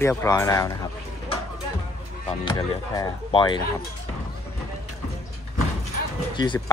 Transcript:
เรียบร้อยแล้วนะครับ ตอนนี้ก็เหลือแค่ปล่อยนะครับ